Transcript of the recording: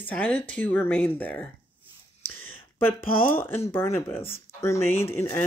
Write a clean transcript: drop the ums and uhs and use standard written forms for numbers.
Decided to remain there. But Paul and Barnabas remained in